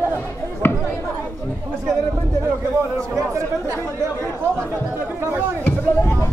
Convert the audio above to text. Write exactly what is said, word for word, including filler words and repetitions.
Es que de repente veo que de repente veo que cabrones.